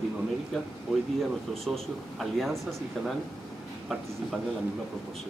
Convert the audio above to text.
Latinoamérica, hoy día nuestros socios, alianzas y canales participan en la misma proporción.